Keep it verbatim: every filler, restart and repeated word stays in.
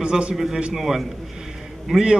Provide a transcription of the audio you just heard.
Засобів для існування. Мрія.